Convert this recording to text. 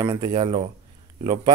Obviamente ya lo